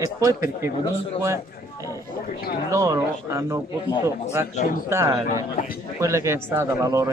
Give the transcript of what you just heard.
E poi perché comunque loro hanno potuto raccontare quella che è stata la loro.